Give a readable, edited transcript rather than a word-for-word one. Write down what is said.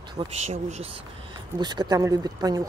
Вообще ужас. Буська там любит понюхать.